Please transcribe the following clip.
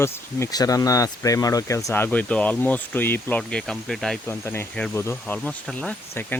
ಮಿಕ್ಸರನ್ನು spray ಮಾಡೋ ಕೆಲಸ ಆಗೋಯ್ತು. ಆಲ್ಮೋಸ್ಟ್ ಈ ಪ್ಲಾಟ್ಗೆ ಕಂಪ್ಲೀಟ್ ಆಯಿತು ಅಂತಲೇ ಹೇಳ್ಬೋದು. ಆಲ್ಮೋಸ್ಟ್ ಅಲ್ಲ, ಸೆಕೆಂಡ್.